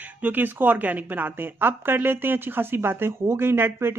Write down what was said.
जो कि इसको ऑर्गेनिक बनाते हैं। अब कर लेते हैं, अच्छी खासी बातें हो गई। Net wait.